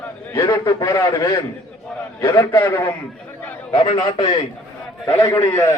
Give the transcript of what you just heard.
எதிர்த்து போராடுவேன். எதற்காகவும் தமிழ்நாட்டை தலைகுனிய.